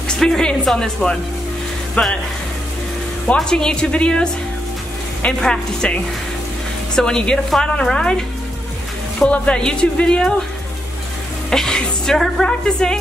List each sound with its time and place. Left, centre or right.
0.1 s speech: centre
3.3 s speech: centre
5.4 s speech: centre
7.0 s speech: centre
9.2 s speech: centre
11.5 s speech: centre